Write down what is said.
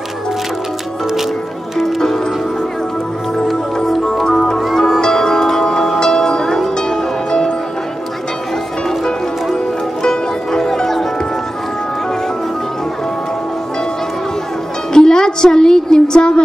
גלעד שליט נמצא.